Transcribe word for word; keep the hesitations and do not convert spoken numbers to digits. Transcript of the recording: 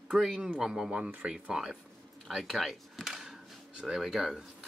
Green one one one three five. Okay, so there we go.